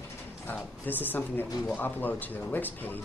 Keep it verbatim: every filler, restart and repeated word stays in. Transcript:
Uh, this is something that we will upload to their Wix page.